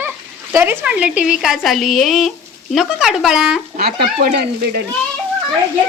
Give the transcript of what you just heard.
तरीच म्हटलं टीव्ही का चालू आहे. नको काढू बाळा. आता पडन बिडन.